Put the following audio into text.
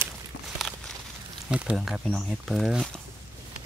เห็ดเผิ้งครับพี่น้อง เห็ดเผิ้ง